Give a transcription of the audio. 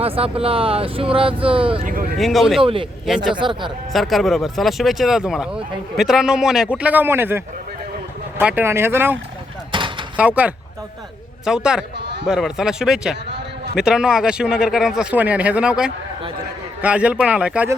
असा आपला शिवराज इंगवले. इंगवले यांच्या सरकार. सरकार बरोबर. चला, शुभेच्छा दादा तुम्हाला. हो, thank you. मित्रांनो, मोन्या. कुठलं गाव मोन्याचं? पाटण. आणि ह्याचं नाव? सावकार चौतार. बरं बरं, चला, शुभेच्छा. मित्रांनो, आगा शिवनगरकरांचा सोने आणि ह्याचं नाव काय? काजल पण आलाय. काजल.